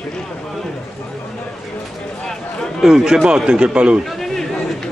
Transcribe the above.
C'è botta in quel pallone.